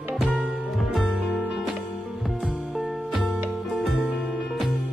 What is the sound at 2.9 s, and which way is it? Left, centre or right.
Music, centre.